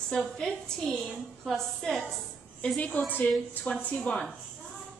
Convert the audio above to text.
So 15 plus 6 is equal to 21.